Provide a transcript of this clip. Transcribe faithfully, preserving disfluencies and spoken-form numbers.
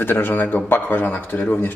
Wydrążonego bakłażana, który również